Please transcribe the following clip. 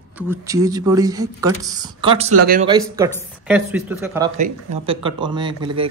तो वो चीज बड़ी है, कट्स लगे हुए गाइस, कट्स। खैर स्विच तो इसका खराब था ही, यहाँ पे कट और में मिल गए।